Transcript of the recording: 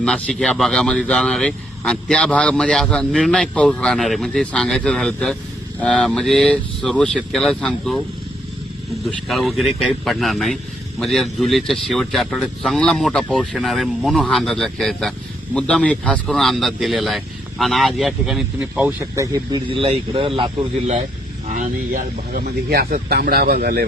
नाशिक या भागामध्ये जाणार आहे आणि त्या भागामध्ये असा निर्णायक पाऊस राहणार आहे. म्हणजे सांगायचं झालं तर म्हणजे सर्व शेतकऱ्याला सांगतो, दुष्काळ वगैरे काही पडणार नाही. म्हणजे जुलैच्या शेवटच्या आठवड्यात चांगला मोठा पाऊस येणार आहे, म्हणून हा अंदाज लक्षात घ्यायचा. मुद्दाम हे खास करून अंदाज दिलेला आहे. आणि आज या ठिकाणी तुम्ही पाहू शकता, हे बीड जिल्हा, इकडं लातूर जिल्हा आहे आणि या भागामध्ये हे असं तांबडा आभाळ झालंय.